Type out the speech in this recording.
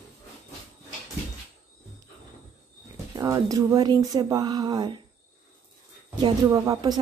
Dhruva ring से बाहर। क्या ध्रुवा वापस?